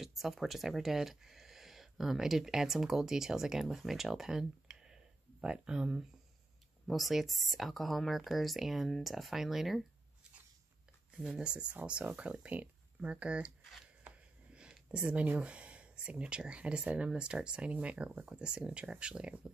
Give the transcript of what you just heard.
Self-portraits I ever did. I did add some gold details again with my gel pen, but mostly it's alcohol markers and a fineliner. And then this is also acrylic paint marker. This is my new signature. I decided I'm going to start signing my artwork with a signature, actually. I really